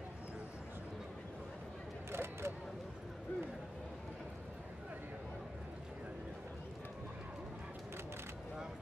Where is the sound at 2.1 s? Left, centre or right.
Right.